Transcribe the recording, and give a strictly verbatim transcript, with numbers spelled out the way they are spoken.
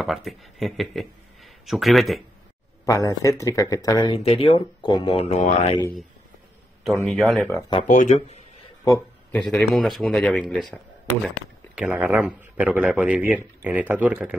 Parte. Suscríbete. Para la excéntrica que está en el interior, como no hay tornillo para apoyo, pues necesitaremos una segunda llave inglesa. Una que la agarramos, espero que la podéis ver en esta tuerca que